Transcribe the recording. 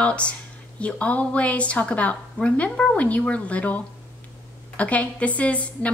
You always talk about, remember when you were little? Okay, this is number